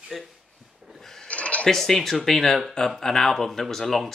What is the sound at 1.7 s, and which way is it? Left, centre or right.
Speech, centre.